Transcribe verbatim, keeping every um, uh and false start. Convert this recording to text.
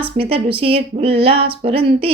స్మితరుచిర్బుల్లా స్ఫురంతి.